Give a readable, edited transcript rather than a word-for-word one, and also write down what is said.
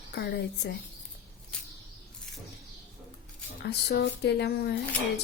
काढायचं आहे. असं केल्यामुळे हे.